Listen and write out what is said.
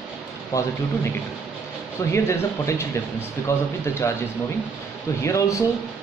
Positive to negative. So here there is a potential difference because of which the charge is moving. So here also